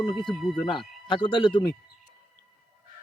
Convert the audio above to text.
কোনো কিছু বুঝে না। থাকো তাহলে তুমি।